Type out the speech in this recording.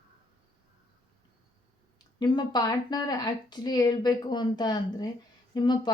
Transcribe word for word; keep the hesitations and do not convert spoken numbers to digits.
ನಿಮ್ಮ partner actually ಹೇಳಬೇಕು ಅಂತ ಅಂದರೆ ನಿಮ್ಮ.